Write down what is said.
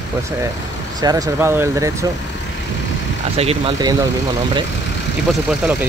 Pues se ha reservado el derecho a seguir manteniendo el mismo nombre y por supuesto lo que